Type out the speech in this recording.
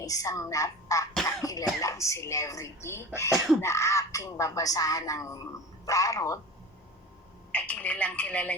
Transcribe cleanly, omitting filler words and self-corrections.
Isang napakakilalang celebrity na aking babasahan ng tarot ay kilalang kilala.